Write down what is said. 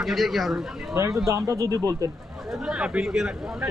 ভাই, একটু দামটা যদি বলতেন।